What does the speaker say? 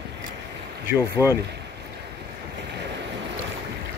Giovanni.